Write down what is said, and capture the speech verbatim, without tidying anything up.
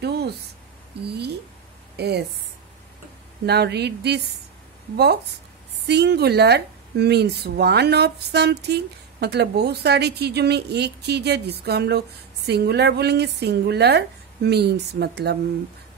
Twos E S. Now read this box. Singular means one of something, मतलब बहुत सारी चीजों में एक चीज है जिसको हम लोग सिंगुलर बोलेंगे। सिंगुलर मीन्स मतलब।